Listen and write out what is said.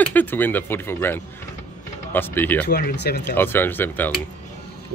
To win the 44 grand. Must be here. 207,000. Oh, 207,000.